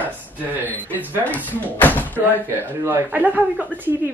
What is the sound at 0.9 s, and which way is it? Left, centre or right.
Speech, right.